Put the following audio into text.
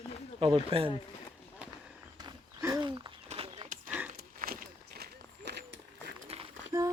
Other pen.